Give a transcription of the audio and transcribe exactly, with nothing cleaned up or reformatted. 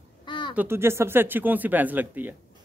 हाँ। तो तुझे सबसे अच्छी कौन सी भैंस लगती है?